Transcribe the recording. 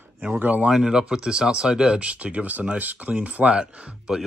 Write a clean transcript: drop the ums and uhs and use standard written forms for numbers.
And we're going to line it up with this outside edge to give us a nice clean flat. But